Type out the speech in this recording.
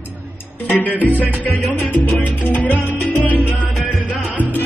Si te dicen que yo me estoy curando en la verdad.